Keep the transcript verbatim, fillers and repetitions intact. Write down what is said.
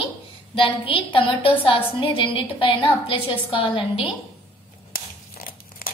దానికి టమాటో సాస్ని రెండింటి పైన అప్లై చేసుకోవాలండి.